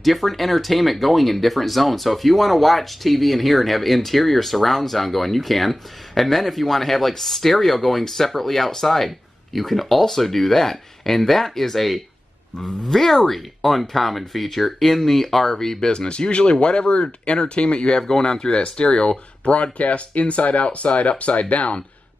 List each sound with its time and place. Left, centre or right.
0.0 s speech: centre; by 18.0 s left
18.0 s speech: centre
18.4 s speech: left